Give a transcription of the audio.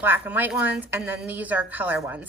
Black and white ones, and then these are color ones.